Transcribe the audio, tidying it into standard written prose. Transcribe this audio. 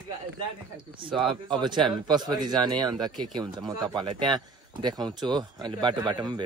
सो अब चाहिँ हामी पशुपति जाने, अन्त के के हुन्छ म तपाईँहरूलाई त्यहाँ देखाउँछु हो। अहिले बाटो बाटोमा।